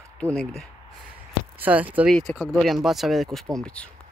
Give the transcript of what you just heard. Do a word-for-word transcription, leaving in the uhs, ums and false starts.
Tu negdje. Sad da vidite kak Dorijan baca veliku spombicu.